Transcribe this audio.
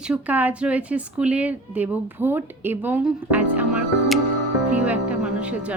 কিছু কাজ রয়েছে স্কুলের, দেব ভোট, এবং আজ আমার খুব প্রিয় একটা মানুষের।